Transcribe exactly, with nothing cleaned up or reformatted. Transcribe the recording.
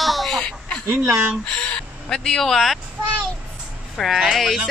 Yun lang. What do you want? Fries. Fries.